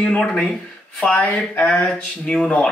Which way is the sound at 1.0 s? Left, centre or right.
Left.